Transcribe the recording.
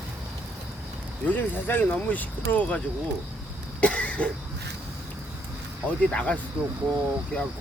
요즘 세상이 너무 시끄러워가지고 어디 나갈 수도 없고 그냥.